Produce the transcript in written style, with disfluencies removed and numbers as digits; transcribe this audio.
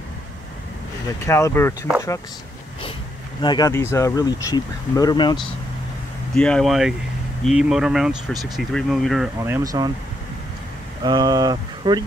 The Caliber 2 trucks. And I got these really cheap motor mounts, DIYE motor mounts for 63mm on Amazon. Pretty